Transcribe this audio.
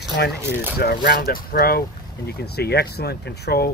One is Roundup Pro, and you can see excellent control.